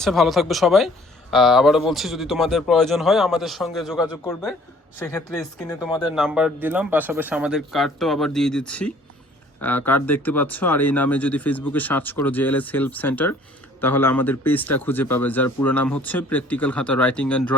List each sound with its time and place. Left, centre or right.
0.0 s speech: centre
4.0 s speech: centre